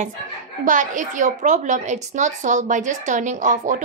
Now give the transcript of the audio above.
But if your problem it's not solved by just turning off auto